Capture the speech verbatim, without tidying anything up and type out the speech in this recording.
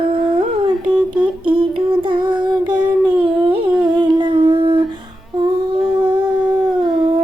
నాటికి ఇటు దాగనేలా. ఓ.